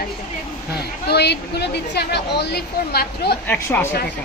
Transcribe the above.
হ্যাঁ। তো এইগুলো দিচ্ছি আমরা অনলি ফর মাত্র 180 টাকা।